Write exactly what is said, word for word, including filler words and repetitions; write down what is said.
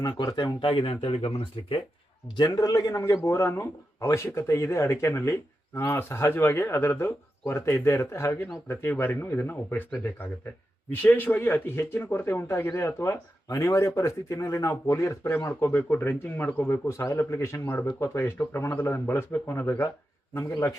ಕೊರತೆ ಉಂಟಾಗಿದೆ ಅಂತೇಳಿ ಗಮನಿಸಲಿಕ್ಕೆ. ಜನರಲ್ಲಾಗಿ ನಮಗೆ ಬೋರಾನು ಅವಶ್ಯಕತೆ ಇದೆ ಅಡಿಕೆನಲ್ಲಿ, ಸಹಜವಾಗಿ ಅದರದ್ದು ಕೊರತೆ ಇದ್ದೇ ಇರುತ್ತೆ. ಹಾಗೆ ನಾವು ಪ್ರತಿ ಬಾರಿನೂ ಇದನ್ನು ಉಪಯೋಗಿಸಲೇಬೇಕಾಗುತ್ತೆ. ವಿಶೇಷವಾಗಿ ಅತಿ ಹೆಚ್ಚಿನ ಕೊರತೆ ಉಂಟಾಗಿದೆ ಅಥವಾ ಅನಿವಾರ್ಯ ಪರಿಸ್ಥಿತಿನಲ್ಲಿ ನಾವು ಪೋಲಿಯರ್ ಸ್ಪ್ರೇ ಮಾಡ್ಕೋಬೇಕು, ಡ್ರೆಂಚಿಂಗ್ ಮಾಡ್ಕೋಬೇಕು, ಸಾಯಿಲ್ ಅಪ್ಲಿಕೇಶನ್ ಮಾಡಬೇಕು ಅಥವಾ ಎಷ್ಟೋ ಪ್ರಮಾಣದಲ್ಲಿ ಅದನ್ನು ಬಳಸಬೇಕು ಅನ್ನೋದಾಗ ನಮಗೆ ಲಕ್ಷ.